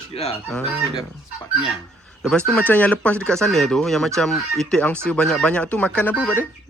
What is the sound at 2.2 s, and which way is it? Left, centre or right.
Speech, centre.